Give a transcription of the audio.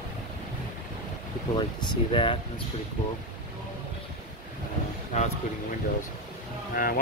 People like to see that. That's pretty cool. Now it's booting Windows.